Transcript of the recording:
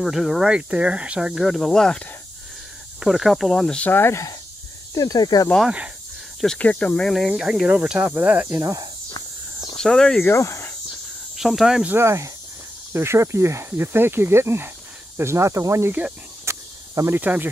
Over to the right there, so I can go to the left. Put a couple on the side. Didn't take that long. Just kicked them in, and I can get over top of that, you know. So there you go. Sometimes the shrimp you think you're getting is not the one you get. How many times you